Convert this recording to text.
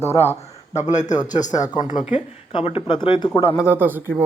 ద్వారా డబ్బులు అయితే వచ్చేస్తాయి అకౌంట్లోకి. కాబట్టి ప్రతి రైతు కూడా అన్నదాత సుఖీభవ.